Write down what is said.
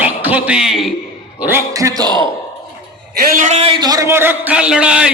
রক্ষতি রক্ষিত। এ লড়াই ধর্ম রক্ষার লড়াই।